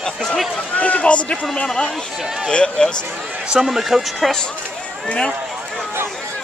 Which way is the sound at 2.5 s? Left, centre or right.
Centre.